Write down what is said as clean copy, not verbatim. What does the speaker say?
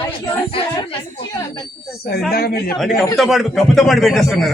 అంటే కప్పుతో పాటు పెట్టేస్తున్నారు.